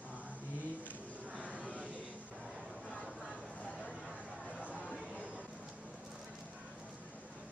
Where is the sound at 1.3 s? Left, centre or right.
Right.